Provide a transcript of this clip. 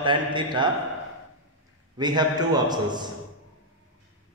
Tan theta, we have two options.